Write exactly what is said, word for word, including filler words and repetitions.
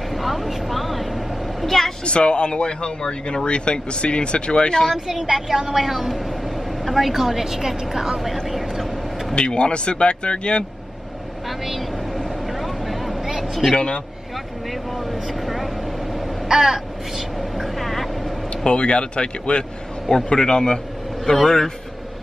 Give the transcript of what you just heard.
I was fine. Yeah, she So on the way home, are you gonna rethink the seating situation? No, I'm sitting back here on the way home. I've already called it. She got to go all the way up here. So. Do you want to sit back there again? I mean, I don't know. You don't know? I can move all this crap. Uh, crap. Well, we gotta take it with, or put it on the, the roof.